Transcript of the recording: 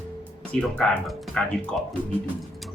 ที่ต้องการแบบการยึดเกาะพื้นดีๆ